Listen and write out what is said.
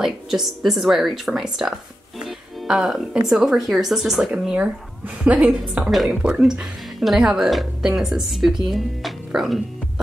Like, just, this is where I reach for my stuff. And so over here, so it's just like a mirror. I mean, it's not really important. And then I have a thing that says spooky from